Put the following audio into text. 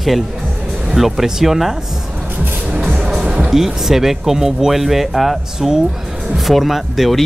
Gel. Lo presionas y se ve cómo vuelve a su forma de origen.